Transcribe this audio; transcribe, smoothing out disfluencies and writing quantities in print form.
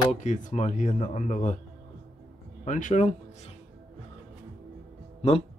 Okay, jetzt mal hier eine andere Einstellung. Ne?